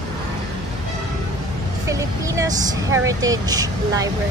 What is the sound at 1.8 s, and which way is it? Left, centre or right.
Speech, centre.